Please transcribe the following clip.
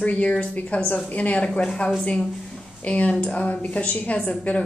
3 years because of inadequate housing and because she has a bit of